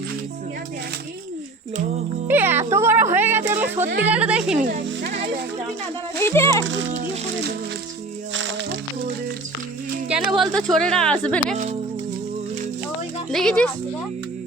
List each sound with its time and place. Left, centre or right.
2.2 s music: centre
4.0 s speech: centre
4.6 s speech: right
6.1 s speech: centre
6.7 s a child's voice: right
8.3 s music: right
10.3 s speech: centre
13.3 s speech: centre